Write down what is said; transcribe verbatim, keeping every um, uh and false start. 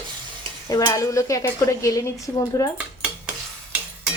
এবার আলুগুলোকে এক এক করে গেলে নিচ্ছি বন্ধুরা।